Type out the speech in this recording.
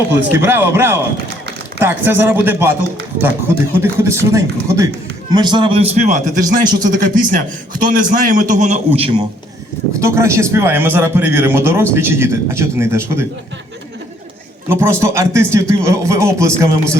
Оплески, браво, браво! Так, це зараз буде батл. Так, ходи, ходи, ходи, швиденько, ходи. Ми ж зараз будемо співати. Ти ж знаєш, що це така пісня. Хто не знає, ми того научимо. Хто краще співає, ми зараз перевіримо, дорослі чи діти. А чого ти не йдеш? Ходи. Ну просто артистів ви оплесками мусите.